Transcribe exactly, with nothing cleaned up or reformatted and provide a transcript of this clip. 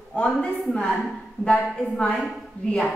on this man, that is my reactant.